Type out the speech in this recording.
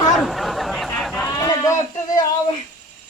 સારું. ડોક્ટરે આવે.